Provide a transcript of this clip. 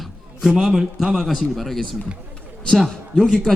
그 마음을 담아가시길 바라겠습니다. 자, 여기까지.